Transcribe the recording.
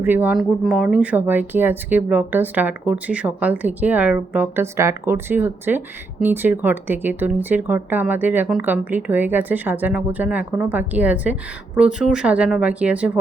Everyone, good morning সবাইকে। আজকে ব্লগটা স্টার্ট করছি সকাল থেকে, আর ব্লগটা স্টার্ট করছি হচ্ছে নিচের ঘর থেকে। তো নিচের ঘরটা আমাদের এখন কমপ্লিট হয়ে গেছে, সাজানো গোছানো এখনও বাকি আছে, প্রচুর সাজানো বাকি আছে।